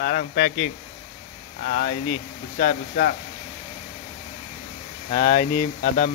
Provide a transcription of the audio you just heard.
Sekarang packing. Ini besar-besar. Ini ada.